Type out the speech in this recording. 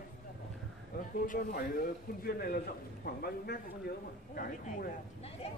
Tôi có hỏi khuôn viên này là rộng khoảng bao nhiêu mét, cô có nhớ không ạ? Cả cái khu này.